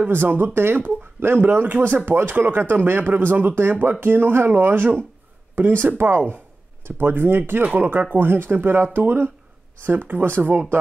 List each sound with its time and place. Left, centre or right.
0.0 s speech: right